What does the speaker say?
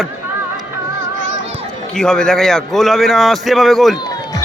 কি হবে দেখা যাক, গোল হবে না সেভ হবে গোল।